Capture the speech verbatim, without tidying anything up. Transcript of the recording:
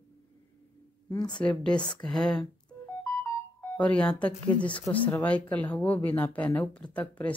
Slip disc है, और यहाँ तक कि जिसको सर्वाइकल है वो भी ना पहने, ऊपर तक।